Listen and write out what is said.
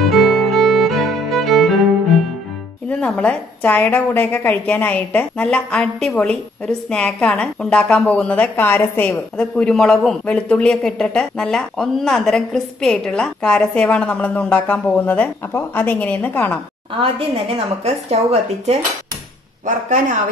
ഇന്ന് നമ്മൾ ചായയുടെ കൂടെയൊക്കെ കഴിക്കാനായിട്ട് നല്ല അടിപൊളി ഒരു സ്നാക്കാണ് ഉണ്ടാക്കാൻ പോകുന്നത്, കാരസേവ്. അത് കുരുമുളകും വെളുത്തുള്ളിയൊക്കെ ഇട്ടിട്ട് നല്ല ഒന്നാന്തരം ക്രിസ്പി ആയിട്ടുള്ള കാരസേവാണ് നമ്മളിന്ന് ഉണ്ടാക്കാൻ പോകുന്നത്. അപ്പോൾ അതെങ്ങനെയെന്ന് കാണാം. ആദ്യം തന്നെ നമുക്ക് സ്റ്റൗ കത്തിച്ച് വറുക്കാൻ